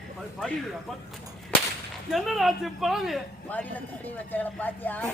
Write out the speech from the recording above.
படியிலையா? என்னடா ஆச்சு பாவி? படியில தடி வச்சகளை பாத்தியா?